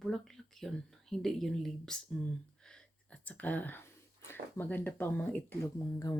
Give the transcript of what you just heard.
Bulaklak yun. Hindi yun leaves. At saka maganda pa ang mga itlog, mga.